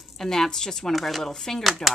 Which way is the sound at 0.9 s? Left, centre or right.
Centre.